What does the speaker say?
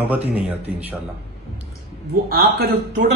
नौबत ही नहीं आती इंशाल्लाह। वो आपका जो टोटल।